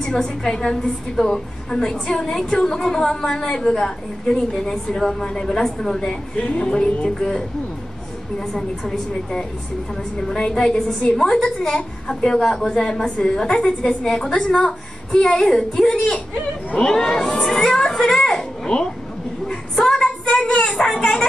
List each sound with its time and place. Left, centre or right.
0.0 s a woman's voice: centre
6.3 s a woman's voice: left
10.3 s a woman's voice: centre
11.1 s a woman's voice: centre
19.4 s a sound: centre